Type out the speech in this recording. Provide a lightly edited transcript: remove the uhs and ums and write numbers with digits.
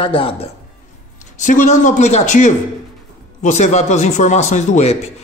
Cagada. Segurando no aplicativo, você vai para as informações do app.